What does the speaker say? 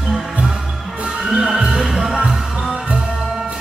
ครับเมื่อยุคพระราทอง